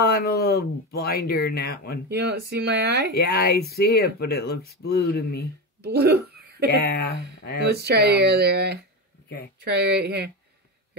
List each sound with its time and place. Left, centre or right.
0.0 s speech: left
2.0 s speech: right
3.2 s speech: left
5.8 s a sound: right
6.8 s speech: left
7.6 s speech: right